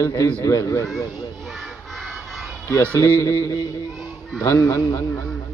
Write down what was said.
Health is wealth, कि असली धन।